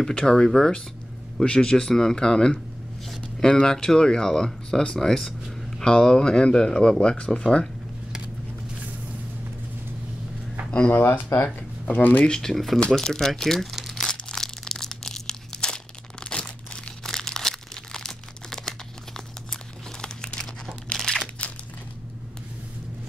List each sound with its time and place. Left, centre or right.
0.2 s speech: centre
11.0 s speech: left
11.9 s speech: left
12.3 s speech: centre
14.3 s crumpling: centre
21.4 s a sound: left